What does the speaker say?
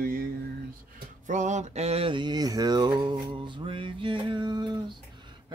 Year's from Eddie Hills Reviews.